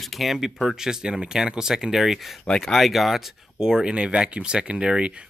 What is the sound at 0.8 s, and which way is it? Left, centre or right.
Speech, centre.